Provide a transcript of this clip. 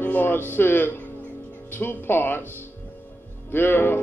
The Lord said two parts. There